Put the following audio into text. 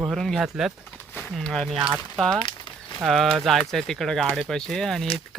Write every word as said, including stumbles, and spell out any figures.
भरून घेतल्यात आणि आत्ता अं, जायचं आहे तिकडं गाडीपाशी आणि.